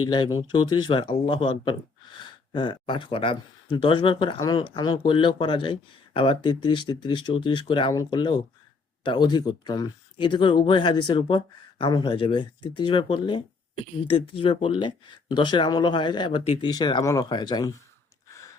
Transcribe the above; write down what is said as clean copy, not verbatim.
এবং 34 বার আল্লাহু আকবার পাঠ করা। 10 বার করে আমল আমল করলেও করা যায়, আবার 33 33 34 করে আমল করলেও তা অধিক উত্তম। এতে করে উভয় হাদিসের উপর আমল হয়ে যাবে। 33 বার পড়লে 10-এর আমলও হয়ে যায়, আবার 33-এর আমলও হয়ে যায়।